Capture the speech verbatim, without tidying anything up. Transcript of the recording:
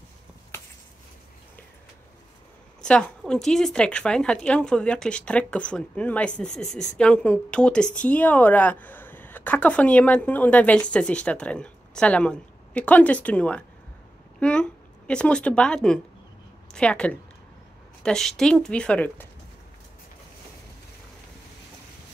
So, und dieses Dreckschwein hat irgendwo wirklich Dreck gefunden. Meistens ist es irgendein totes Tier oder Kacke von jemandem und dann wälzt er sich da drin. Salamon, wie konntest du nur? Hm? Jetzt musst du baden. Ferkel. Das stinkt wie verrückt.